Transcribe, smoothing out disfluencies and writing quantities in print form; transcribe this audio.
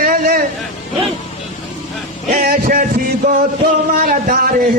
এসেছি গো তোমার দ্বারে।